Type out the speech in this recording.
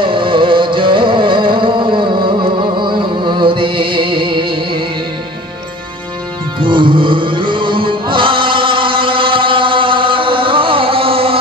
Guru.